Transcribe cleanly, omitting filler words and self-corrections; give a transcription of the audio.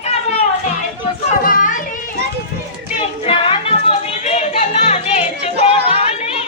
నేర్చుకోవాలి, విజ్ఞానము వివేకత నేర్చుకోవాలి.